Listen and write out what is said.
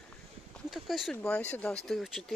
Ну, такая судьба. Я всегда встаю в 4.